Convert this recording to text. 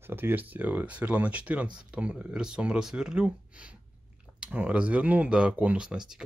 Отверстие сверла на 14, потом резцом рассверлю, разверну до конусности.